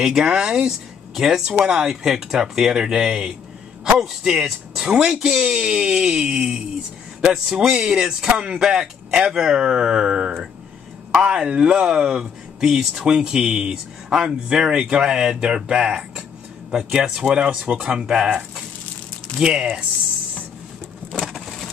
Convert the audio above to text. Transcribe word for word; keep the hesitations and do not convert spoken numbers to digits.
Hey guys, guess what I picked up the other day? Hostess Twinkies! The sweetest comeback ever! I love these Twinkies. I'm very glad they're back. But guess what else will come back? Yes!